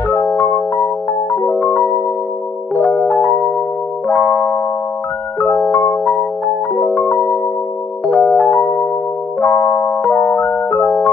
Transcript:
(no speech)